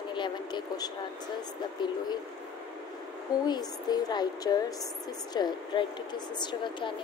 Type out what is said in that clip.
11 के question answers. The Pillow Hill. Who is the writer's sister? Writer की sister का क्या नेम?